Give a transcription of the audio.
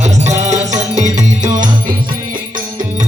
సన్నిధిలో అభిషేకం.